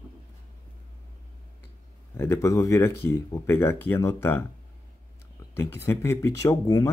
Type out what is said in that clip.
Aí depois eu vou vir aqui, vou pegar aqui e anotar. Tem que sempre repetir alguma.